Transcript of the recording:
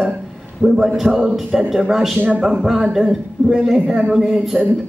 We were told that the Russians are bombarding really heavily. It's